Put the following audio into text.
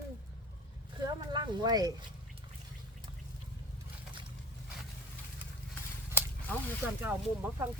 เครือมันลั่งไว้ เอา ซั่นก็เอามุมมาฟัง